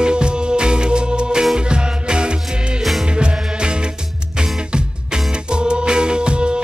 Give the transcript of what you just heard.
Oh, Jah Jah children.